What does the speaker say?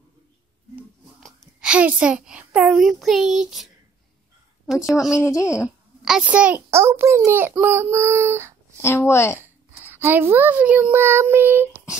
I said, very please. What do you want me to do? I say, open it, Mama. And what? I love you, Mommy.